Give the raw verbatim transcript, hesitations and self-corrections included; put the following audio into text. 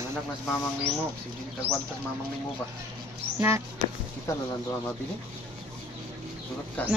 Anak nas mamang nimo, sige kagwantas mamang nimo ba? Nak. Kita na lang duha mabili. Sulat ka.